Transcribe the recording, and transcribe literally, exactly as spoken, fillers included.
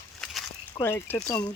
কয়েকটা টমেটো।